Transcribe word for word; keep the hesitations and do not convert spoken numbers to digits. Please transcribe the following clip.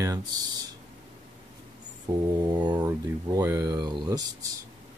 For the Royalists.